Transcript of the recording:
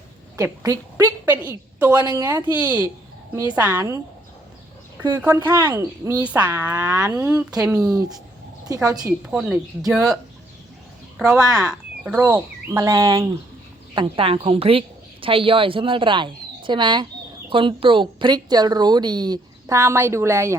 เก็บพริกพริกเป็นอีกตัวหนึ่งนะที่มีสาร คือค่อนข้างมีสารเคมี ที่เขาฉีดพ่นเนี่ยเยอะ เพราะว่าโรคแมลง ต่างๆของพริกใช่ย่อยใช่เมื่อไหร่ใช่ไหมคนปลูกพริกจะรู้ดี ถ้าไม่ดูแลอย่าง